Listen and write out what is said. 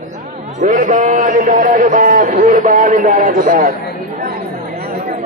गुलबान इंदारा के पास, गुलबान इंदारा के पास।